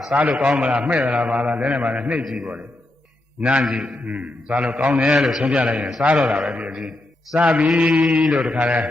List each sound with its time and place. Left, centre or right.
0.2 s a man's voice: right
2.2 s mantra: centre
3.4 s a man's voice: right
5.0 s mantra: centre
5.4 s a man's voice: centre
6.3 s mantra: centre
6.7 s a man's voice: centre
7.7 s mantra: centre
8.5 s a man's voice: right